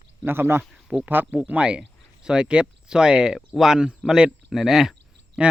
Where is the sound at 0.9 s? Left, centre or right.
Right; by 4.9 s centre.